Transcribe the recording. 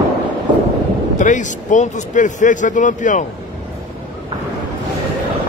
Três pontos perfeitos aí do Lampião.